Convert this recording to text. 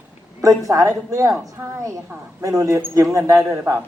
ปรึกษาได้ทุกเรื่อง ใช่ค่ะ ไม่รู้ยืมเงินได้ด้วยหรือเปล่า